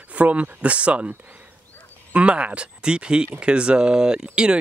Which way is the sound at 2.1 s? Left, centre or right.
Right.